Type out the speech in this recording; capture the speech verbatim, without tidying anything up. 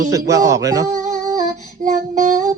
รู้สึกว่าออกเลยเนาะ หลังมา